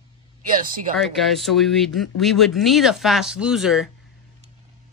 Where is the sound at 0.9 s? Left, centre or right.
Centre.